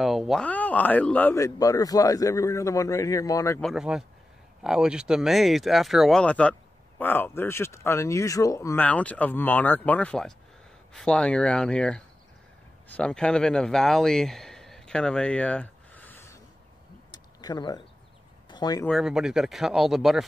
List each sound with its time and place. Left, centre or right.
0.0 s speech: centre
3.7 s speech: centre
17.1 s a sound: centre
18.5 s speech: centre
18.9 s speech: centre